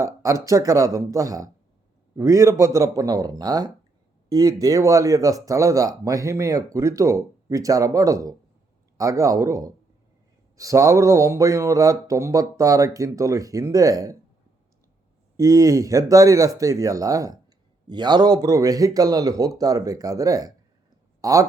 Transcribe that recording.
ಅರ್ಚಕರಾದಂತಹ ವೀರಭದ್ರಪ್ಪನವ್ರನ್ನ ಈ ದೇವಾಲಯದ ಸ್ಥಳದ ಮಹಿಮೆಯ ಕುರಿತು ವಿಚಾರ ಮಾಡೋದು. ಆಗ ಅವರು 1996ಕ್ಕಿಂತಲೂ ಹಿಂದೆ ಈ ಹೆದ್ದಾರಿ ರಸ್ತೆ ಇದೆಯಲ್ಲ, ಯಾರೋ ಒಬ್ಬರು ವೆಹಿಕಲ್ನಲ್ಲಿ ಹೋಗ್ತಾ ಇರಬೇಕಾದ್ರೆ ಆ.